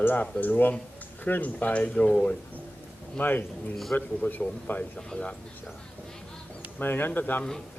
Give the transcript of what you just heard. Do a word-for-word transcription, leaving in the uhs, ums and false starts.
ลาภไปรวมขึ้นไปโดย ไม่มีวัตถุประสงค์ไปสักการะบูชา ไม่งั้นจะทำ